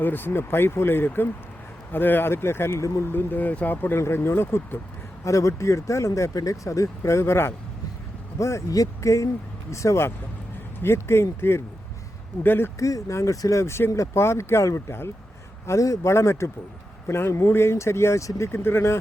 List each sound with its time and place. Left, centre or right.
0.0 s speech: left
5.2 s speech: left
9.7 s speech: left
12.8 s speech: left
13.6 s speech: left